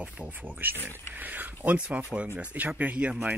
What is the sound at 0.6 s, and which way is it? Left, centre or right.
Speech, right.